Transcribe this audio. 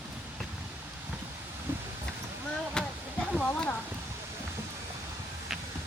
엄마, 한번 와봐라.